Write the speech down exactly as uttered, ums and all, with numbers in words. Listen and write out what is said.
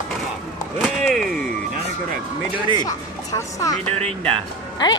えい、何これ、緑。緑んだ。あれ。